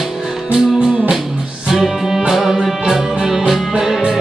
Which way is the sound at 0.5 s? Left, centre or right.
Right.